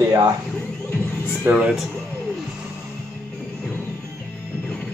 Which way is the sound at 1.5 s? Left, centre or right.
Right.